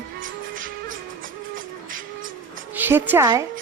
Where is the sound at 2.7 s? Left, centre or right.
Centre.